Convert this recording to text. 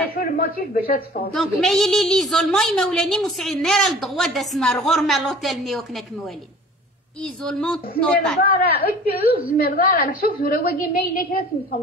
Acu le motif bac ad teffɣeḍ? Donc, ma yili l'isolement, imawlan-im ur sɛin ara le droit ad d-asen ar ɣur-m à l'hôtel-nni akken ad kem-walin. Isolement total. Ur tezmireḍ ara, ur tezmireḍ ara. Meḥsub tura wagi ma yella kra temmteḍ